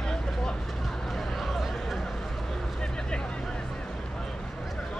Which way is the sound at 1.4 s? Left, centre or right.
Centre.